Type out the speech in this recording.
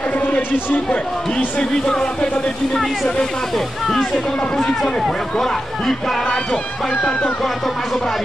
Categoria G5, inseguito dall'atleta del team Mix Besnate in seconda posizione, poi ancora il Caravaggio, ma intanto ancora Tommaso Bravi.